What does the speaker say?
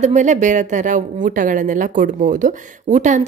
ಆದಮೇಲೆ ಬೇರೆ ಥರ ಊಟಗಳನ್ನೆಲ್ಲ ಕೊಡ್ಬೋದು. ಊಟ ಅಂತ.